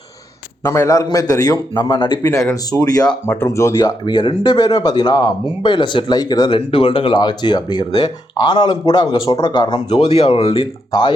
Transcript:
நம்ம எல்லாருக்குமே தெரியும், நம்ம நடிப்பின் நாயகன் சூர்யா மற்றும் ஜோதிகா இவங்க ரெண்டு பேருமே பார்த்தீங்கன்னா மும்பையில் செட்டில் ஆகி கிட்டத்தட்ட 2 வருடங்கள் ஆச்சு அப்படிங்கிறது. ஆனாலும் கூட அவங்க சொல்கிற காரணம் ஜோதிகா அவர்களின் தாயார்.